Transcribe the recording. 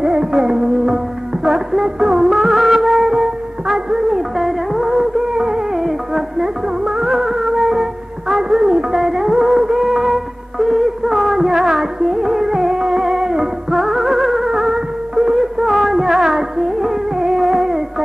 रजनी. स्वप्न सुमावर अजून तरंगे, स्वप्न सुमावर अजून तरंगे, ती सोन्याची वेळ, हा ती सोन्याची वेळ.